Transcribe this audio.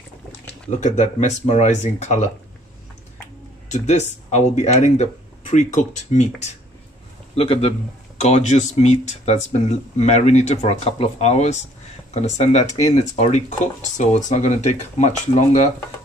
Look at that mesmerizing color. To this, I will be adding the pre-cooked meat. Look at the gorgeous meat that's been marinated for a couple of hours. I'm going to send that in. It's already cooked, so it's not going to take much longer.